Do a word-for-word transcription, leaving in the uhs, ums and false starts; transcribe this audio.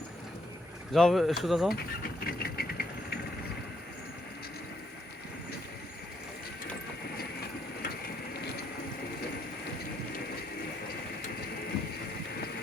যাও, সোজা যাও।